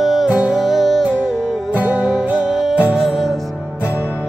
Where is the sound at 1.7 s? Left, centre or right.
Right.